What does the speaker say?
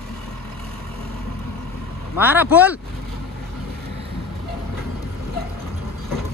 मारा फुल.